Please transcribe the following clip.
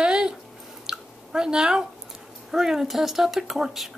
Right now, we're going to test out the corkscrew.